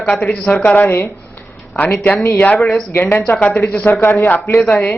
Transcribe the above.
कातडीचे सरकार आहे आणि त्यांनी यावेळेस गेंड्यांच्या कातडीचे सरकार हे आपलेच आहे.